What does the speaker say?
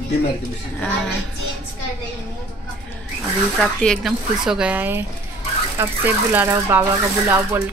अभी प्राप्ति एकदम खुश हो गया है। कब से बुला रहा हूँ बाबा को बुलाओ बोल।